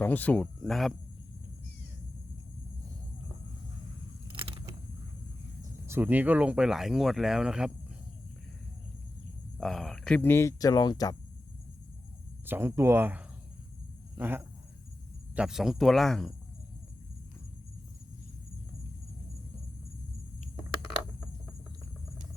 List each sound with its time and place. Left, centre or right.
0.0 s speech: centre
4.3 s a sound: right
5.8 s speech: centre
9.6 s speech: centre
12.5 s speech: centre